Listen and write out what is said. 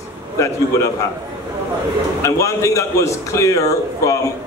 that you would have had. And one thing that was clear from